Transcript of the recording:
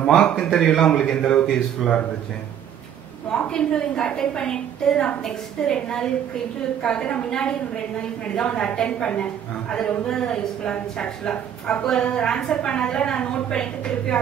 Mark இன்டர்வியூலாம் உங்களுக்கு எந்த அளவுக்கு யூஸ்ஃபுல்லாக இருந்துச்சு? மாக் இன்டர்வியூ இங்கே அட்டன் பண்ணிட்டு நான் நெக்ஸ்ட் 2 நாளுக்கு இன்டர்வியூக்காக நான் முன்னாடி 2 நாளைக்கு முன்னாடி தான் வந்து அட்டன் பண்ணேன். அது ரொம்ப யூஸ்ஃபுல்லாக இருந்துச்சு ஆக்சுவலாக. அப்போ ஆன்சர் பண்ணதெல்லாம் நான் நோட் பண்ணிட்டு திருப்பி.